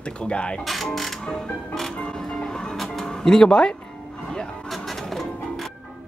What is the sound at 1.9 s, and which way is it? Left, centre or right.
Speech, left.